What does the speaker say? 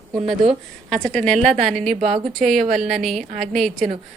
ఉన్నదో అచటనెల్లా దానిని బాగు చేయవలెనని ఆజ్ఞ ఇచ్చెను.